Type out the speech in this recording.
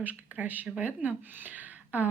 Трошки краще видно.